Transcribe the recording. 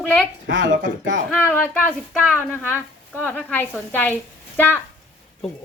เล็ก 599 599 นะคะ ก็ถ้าใครสนใจจะ ลูก